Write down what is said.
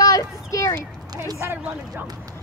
God, this is scary. Hey, you gotta run and jump.